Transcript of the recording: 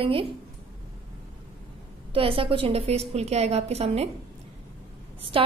तो ऐसा कुछ इंटरफेस खुल के आएगा आपके सामने। स्टार्ट।